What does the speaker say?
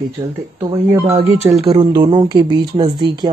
के चलते। तो वहीं अब आगे चलकर उन दोनों के बीच नजदीकियां।